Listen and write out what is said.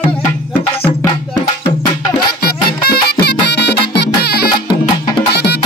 (no speech)